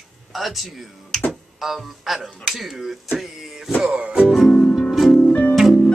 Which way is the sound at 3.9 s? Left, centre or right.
Right.